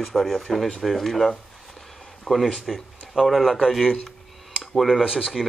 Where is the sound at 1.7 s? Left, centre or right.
Centre.